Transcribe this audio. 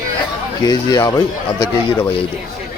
KG 50, అర్ధ KG 25.